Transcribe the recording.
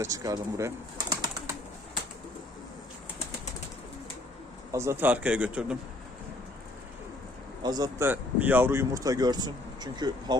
Çıkardım buraya. Azat'ı arkaya götürdüm. Azat da bir yavru yumurta görsün. Çünkü hava